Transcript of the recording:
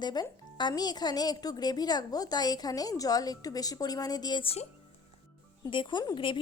দেবেন। আমি এখানে একটু গ্রেভি রাখবো, তাই এখানে জল একটু বেশি পরিমাণে দিয়েছি। দেখুন, গ্রেভি।